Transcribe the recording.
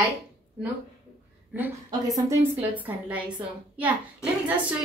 No. Okay, sometimes clothes can lie. So yeah, let me just show you.